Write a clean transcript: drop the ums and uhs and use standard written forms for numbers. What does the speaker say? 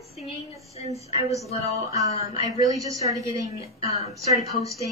Singing since I was little. I really just started posting.